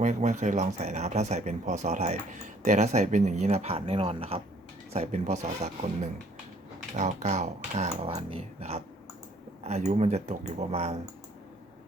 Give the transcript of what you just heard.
ไม่เคยลองใส่นะครับ ถ้าใส่เป็นพศไทย แต่ถ้าใส่เป็นอย่างนี้นะผ่านแน่นอนนะครับ ใส่เป็นพศสากล1995ประมาณนี้นะครับ อายุมันจะตกอยู่ประมาณ